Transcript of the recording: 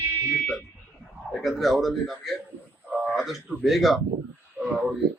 ನೀಡ್ತಾ ಇದ್ದೀವಿ. ಯಾಕಂದ್ರೆ ಅವರಲ್ಲಿ ನಮಗೆ ಆದಷ್ಟು ಬೇಗ ಅವ್ರಿಗೆ.